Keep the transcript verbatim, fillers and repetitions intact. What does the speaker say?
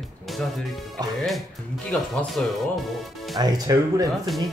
여자들이 그렇게 인기가 좋았어요. 뭐. 아이, 제 얼굴에 어? 무슨.